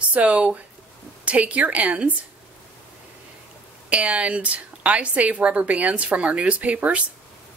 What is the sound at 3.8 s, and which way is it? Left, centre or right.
A woman's voice, right.